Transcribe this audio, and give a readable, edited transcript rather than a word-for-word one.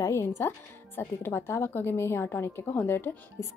ඒ නිසා සතියකට වතාවක් වගේ මේ හෙයාර් ටොනික් එක හොඳට හිස්.